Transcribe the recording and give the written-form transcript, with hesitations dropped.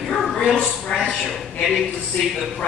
You're real special getting to see the